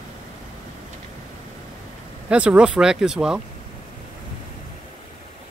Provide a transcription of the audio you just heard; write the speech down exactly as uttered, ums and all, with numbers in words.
Has a roof rack as well.